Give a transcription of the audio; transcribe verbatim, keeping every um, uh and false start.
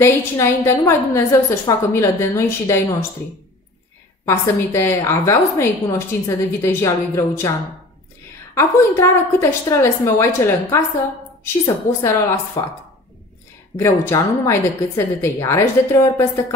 De aici înainte numai Dumnezeu să-și facă milă de noi și de ai noștri. Pasămite aveau zmeii cunoștință de vitejia lui Greuceanu. Apoi intrară câte ștrele smeoaicele în casă și se puseră la sfat. Greuceanu numai decât se dete iarăși de trei ori peste cap.